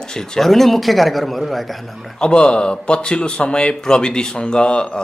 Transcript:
नै मुख्य कार्यक्रमहरू रहेका छन् हाम्रा। अब पछिल्लो समय प्रविधिसँग।